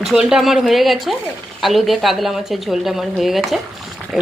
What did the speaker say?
ঝোলটা আমার হয়ে গেছে, আলু দিয়ে কাতলা মাছের ঝোলটা আমার হয়ে গেছে।